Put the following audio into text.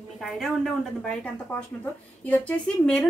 మీకు ఐడియా ఉండే ఉంటుంది బయట ఎంత కాస్ట్ ఉందో. ఇది వచ్చేసి మెరూన్.